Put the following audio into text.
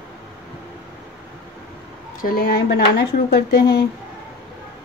चलें आए बनाना शुरू करते हैं।